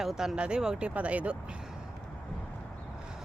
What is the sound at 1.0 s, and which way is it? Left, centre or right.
Speech, right.